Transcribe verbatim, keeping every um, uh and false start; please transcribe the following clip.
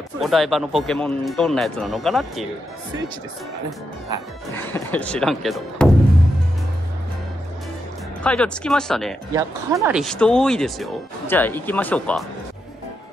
お台場のポケモンどんなやつなのかなっていう。聖地ですからね。はい。知らんけど。会場着きましたね。いや、かなり人多いですよ。じゃあ行きましょうか。